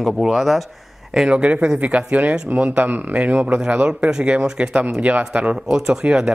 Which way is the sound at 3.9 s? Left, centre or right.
Centre.